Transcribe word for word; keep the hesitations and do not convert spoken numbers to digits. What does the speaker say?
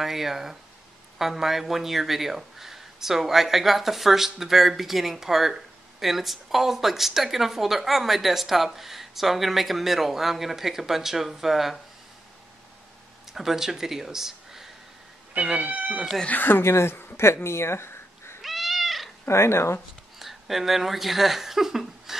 Uh, on my one year video. So I, I got the first, the very beginning part, and it's all like stuck in a folder on my desktop. So I'm gonna make a middle, and I'm gonna pick a bunch of uh, a bunch of videos, and then, then I'm gonna pet Mia. I know. And then we're gonna.